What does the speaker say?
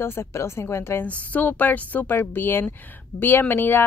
Espero se encuentren súper, súper bien. Bienvenida.